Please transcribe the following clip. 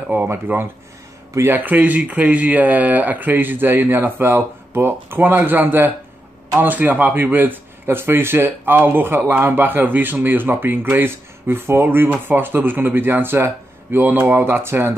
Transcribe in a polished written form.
Or I might be wrong. But yeah, crazy, crazy, a crazy day in the NFL. But Kwon Alexander, honestly, I'm happy with. Let's face it, our look at linebacker recently has not been great. We thought Reuben Foster was going to be the answer. We all know how that turned